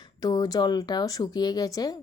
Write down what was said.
তো জলটাও শুকিয়ে গেছে।